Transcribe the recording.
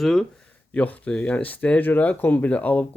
Yoxdur. Yəni istəyə görə kombi də alıb.